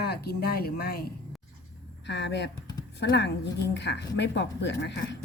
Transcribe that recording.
กินได้หรือไม่ ผ่าแบบฝรั่งจริงๆค่ะ ไม่ปอกเปลือกนะคะ